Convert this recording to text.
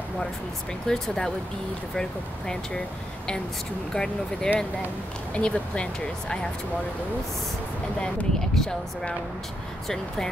Water from the sprinkler, so that would be the vertical planter and the student garden over there, and then any of the planters, I have to water those. And then putting eggshells around certain plants.